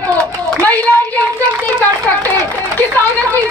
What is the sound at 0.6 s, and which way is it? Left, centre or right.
Speech, left.